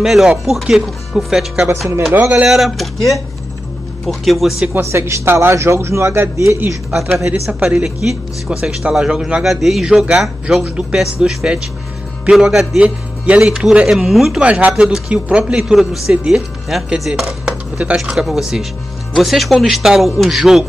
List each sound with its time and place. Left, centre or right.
0.0 s speech: centre
2.1 s speech: right
2.4 s speech: centre
4.0 s speech: centre
4.7 s speech: right
7.0 s speech: centre
14.4 s speech: centre
17.1 s chopping: centre
18.1 s speech: centre